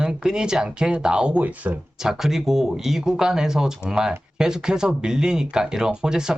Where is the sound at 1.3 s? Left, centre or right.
Right.